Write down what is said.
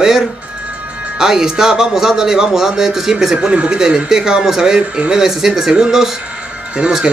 Ver. Ahí está, vamos dándole, vamos dándole. Esto siempre se pone un poquito de lenteja. Vamos a ver en menos de 60 segundos. Tenemos que